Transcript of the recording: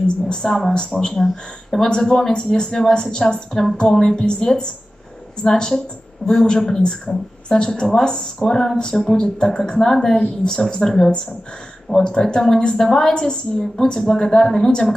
Жизни, самое сложное. И вот запомните, если у вас сейчас прям полный пиздец, значит, вы уже близко. Значит, у вас скоро все будет так, как надо, и все взорвется. Вот, поэтому не сдавайтесь и будьте благодарны людям,